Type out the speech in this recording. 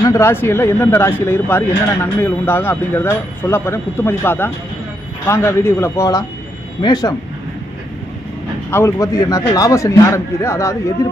12 ராசிகளில் எந்தெந்த ராசியில் இருப்பார், என்னென்ன நன்மைகள் உண்டாகும் அப்படிங்கிறத சொல்ல போகிறேன். குத்து மதிப்பாக தான். வாங்க வீடியோக்குள்ளே போகலாம். மேஷம் அவங்களுக்கு பார்த்தீங்கன்னாக்கா லாபசனி ஆரம்பிக்குது. அதாவது.